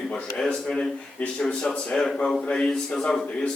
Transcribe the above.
Божественний, і що вся церква українська завжди.